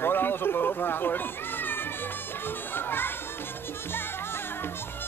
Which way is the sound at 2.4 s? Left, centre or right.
Left.